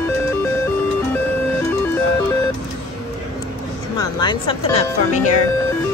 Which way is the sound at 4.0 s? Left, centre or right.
Centre.